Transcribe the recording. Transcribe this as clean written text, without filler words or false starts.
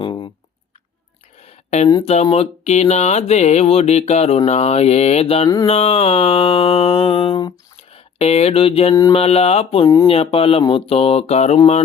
ఎంత మొక్కినా దేవుడి కరుణ ఏదన్నా. 7 జన్మల పుణ్యఫలముతో కర్మ.